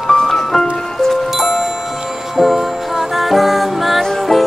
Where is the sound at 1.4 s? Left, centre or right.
Centre.